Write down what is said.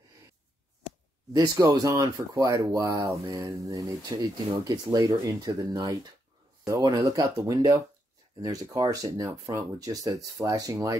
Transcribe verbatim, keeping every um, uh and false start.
This goes on for quite a while, man, and then it, it you know, it gets later into the night. So when I look out the window, and there's a car sitting out front with just its flashing light.